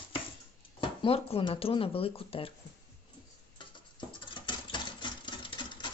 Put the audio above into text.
Моркву натру на велику терку.